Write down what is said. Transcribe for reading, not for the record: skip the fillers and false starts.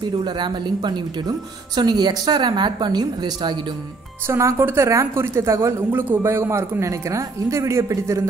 Speed உள்ள ரேமை link பண்ணி விட்டுடும். ஸோ நீங்கள் extra RAM add பண்ணியும் வேஸ்ட் ஆகிடும். ஸோ நான் கொடுத்த ரேம் குறித்த தகவல் உங்களுக்கு உபயோகமாக இருக்கும்னு நினைக்கிறேன். இந்த வீடியோ பிடித்திருந்தால்